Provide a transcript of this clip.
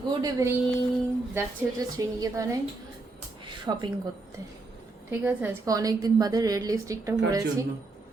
Good evening. যাচ্ছি হচ্ছে শ্রীনিকেতনে shopping করতে। ঠিক আছে, আজকে অনেকদিন বাদে রেড লিপস্টিকটা পরেছি।